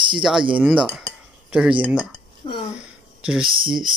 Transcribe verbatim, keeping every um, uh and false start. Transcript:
锡加银的，这是银的，嗯，这是锡。